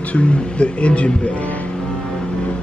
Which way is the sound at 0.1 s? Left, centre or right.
Left.